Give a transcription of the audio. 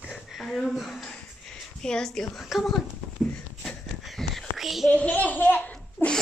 I don't know. Okay, let's go. Come on. Okay.